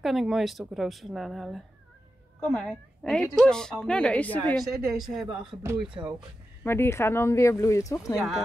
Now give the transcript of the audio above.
Kan ik mooie stokrozen vandaan halen? Kom maar. En dit is Hey, poes. al Nou, daar is ze weer. Hè? Deze hebben al gebloeid ook. Maar die gaan dan weer bloeien, toch? Ja.